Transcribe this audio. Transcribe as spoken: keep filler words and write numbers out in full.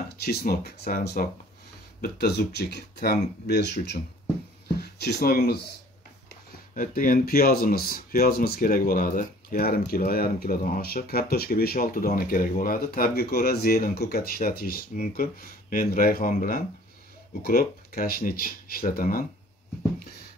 Чеснок, sarimsoq bitta зубчик ta'm berish uchun. Чеснок imiz aytdik, endi piyozimiz, piyozimiz kerak bo'ladi. Yarim kilo, yarim kilodan oshiq. Kartoshka besh olti dona kerak bo'ladi. Ta'bga ko'ra зелень, ko'kat ishlatish mumkin. Men rayhon bilan укроп, kashnich ishlataman.